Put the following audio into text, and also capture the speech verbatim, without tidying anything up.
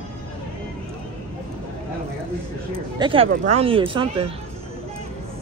They could have a brownie or something.